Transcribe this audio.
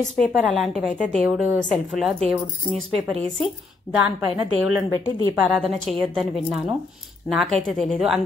News paper అలాంటివి అయితే దేవుడు సెల్ఫ్లో దేవుడు న్యూస్ పేపర్ వేసి దానిపైన దేవుళ్ళని పెట్టి దీపారాధన చేయొద్దని విన్నాను. నాకైతే తెలీదు.